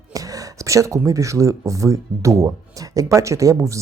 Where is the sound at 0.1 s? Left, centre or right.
Right.